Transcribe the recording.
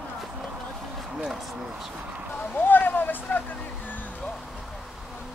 Ne, snimaš. Moramo me.